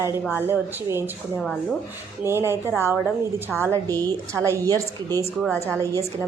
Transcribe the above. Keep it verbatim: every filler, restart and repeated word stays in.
Daddy వాళ్ళే వచ్చి వేయించుకునే వాళ్ళు. నేనైతే రావడం ఇది చాలా డే చాలా ఇయర్స్కి, డేస్ కూడా చాలా ఇయర్స్కి.